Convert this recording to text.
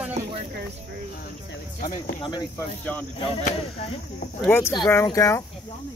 One of the workers for How many folks, John, did y'all have? What's the final count?